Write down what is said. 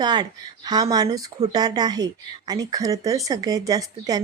काढ, हा माणूस खोटारडा आहे आणि खरं तर सगळ्यात जास्त त्याने.